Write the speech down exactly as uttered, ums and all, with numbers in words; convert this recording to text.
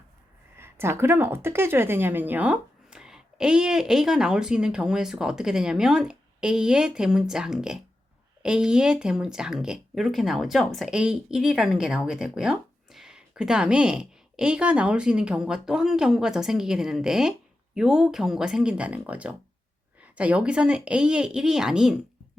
자, 그러면 어떻게 해줘야 되냐면요. A의, A가 나올 수 있는 경우의 수가 어떻게 되냐면 A의 대문자 한 개, A의 대문자 한 개 이렇게 나오죠. 그래서 에이일이라는 게 나오게 되고요. 그 다음에 A가 나올 수 있는 경우가 또 한 경우가 더 생기게 되는데 요 경우가 생긴다는 거죠. 자, 여기서는 A의 일이 아닌.